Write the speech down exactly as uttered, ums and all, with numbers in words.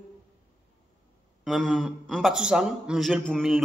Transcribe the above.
Mwen, m pa sou sa non, m jwe l pou mil.